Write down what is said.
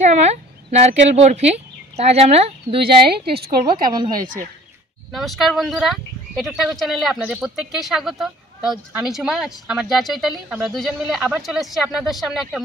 আমার নারকেল বরফি, আজ আমরা দু জায়ে টেস্ট করব কেমন হয়েছে। নমস্কার বন্ধুরা, পেটুক ঠাকুর চ্যানেলে আপনাদের প্রত্যেককেই স্বাগত। তো আমি ঝুমা, আমার যা চৈতালি, আমরা দুজন মিলে আবার চলে এসেছি আপনাদের সামনে একটা।